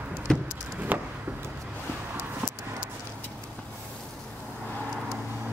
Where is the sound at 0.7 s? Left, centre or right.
Right.